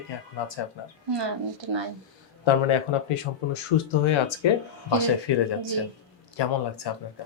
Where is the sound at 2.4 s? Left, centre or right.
Left.